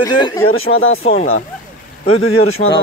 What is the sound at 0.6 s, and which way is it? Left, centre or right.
Speech, left.